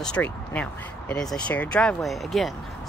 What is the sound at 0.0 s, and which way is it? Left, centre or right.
Speech, centre.